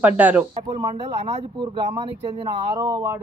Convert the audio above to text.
పడ్డారు. మండల్ అనాజ్పూర్ గ్రామానికి చెందిన 6వ వార్డు.